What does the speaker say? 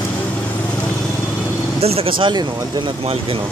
دلته کسالې نو الجنت مال کې نو.